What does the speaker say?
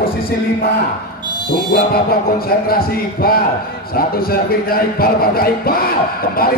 Posisi 5. Tunggu apa-apa, konsentrasi Iqbal. Satu servisnya Iqbal pada Iqbal. Kembali.